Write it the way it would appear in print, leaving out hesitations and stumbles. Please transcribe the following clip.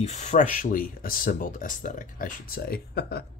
Freshly assembled aesthetic, I should say.